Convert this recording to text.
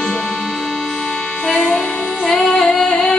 Hey.